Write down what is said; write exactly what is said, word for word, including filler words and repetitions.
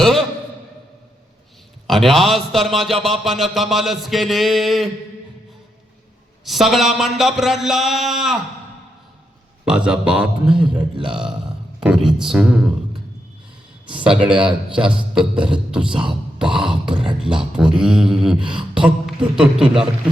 आणि आज तर माझ्या बापानं कमालच केली. सगळा मंडप रडला, माझा बाप नाही रडला. पोरी, चूक. सगळ्यात जास्त तर तुझा बाप रडला पोरी. फक्त तो तुला.